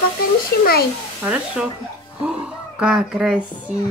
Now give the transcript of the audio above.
Пока не снимай. Хорошо. О, как красиво.